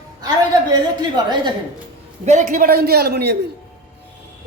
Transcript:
আর এটা break liver, এই দেখেন ব্রেক লিভারটা কিন্তু অ্যালুমিনিয়ামের।